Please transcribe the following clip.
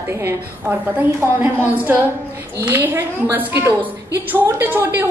हैं। और पता ये कौन है मॉन्स्टर? ये है मस्किटोस। ये छोटे छोटे।